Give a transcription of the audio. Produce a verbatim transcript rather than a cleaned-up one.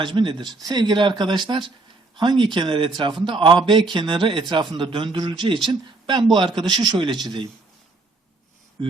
Hacmi nedir? Sevgili arkadaşlar, hangi kenar etrafında? A B kenarı etrafında döndürüleceği için ben bu arkadaşı şöyle çizeyim.